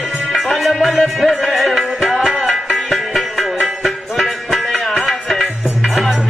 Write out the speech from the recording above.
पल पल फिरे उदासी रे मोए, सुन सुन आवे।